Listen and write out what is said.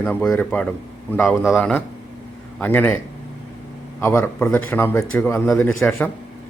നമ്പൂതിരിപ്പാടും ഉണ്ടാവുന്നതാണ്. അങ്ങനെ അവർ പ്രദക്ഷിണം വെച്ച് വന്നതിന് ശേഷം.